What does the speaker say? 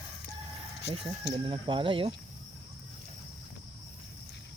Guys, oh, ang ganda ng palay oh.